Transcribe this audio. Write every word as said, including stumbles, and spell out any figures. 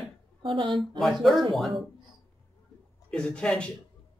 Hold on. My third one is attention.